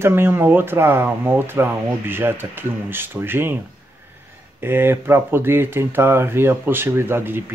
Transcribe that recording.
Também um objeto aqui, um estojinho, para poder tentar ver a possibilidade de